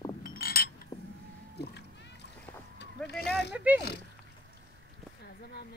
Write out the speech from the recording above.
ببینم ببین.